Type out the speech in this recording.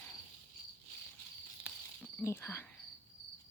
นี่ค่ะ